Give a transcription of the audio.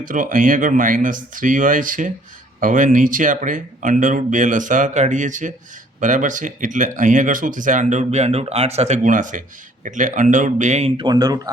મિત્રો, અહીંયા આગળ -3y છે. હવે નીચે આપણે અંડરરૂટ બે લસાઅ કાઢીએ છીએ, બરાબર છે? એટલે અહીંયા આગળ શું થશે? અંડરરૂટ બે અંડરરૂટ 8 સાથે ગુણાશે, એટલે અંડરરૂટ બે ઇન્ટુ અંડરરૂટ.